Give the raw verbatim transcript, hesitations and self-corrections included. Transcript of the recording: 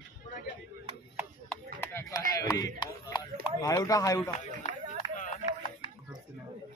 हाय उठा, हाय उठा।